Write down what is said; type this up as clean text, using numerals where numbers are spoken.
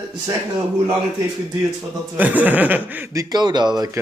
Zeggen hoe lang het heeft geduurd voordat we die code hadden.